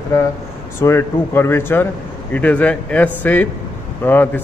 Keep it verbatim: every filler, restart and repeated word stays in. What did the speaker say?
Show a two curvature. It is a S shape. Uh, this.